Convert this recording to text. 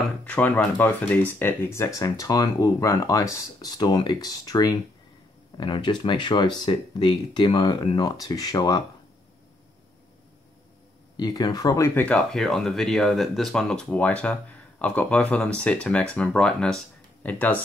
Try and run both of these at the exact same time. We'll run IceStorm Extreme, and I'll just make sure I've set the demo not to show up. You can probably pick up here on the video that this one looks whiter. I've got both of them set to maximum brightness. It does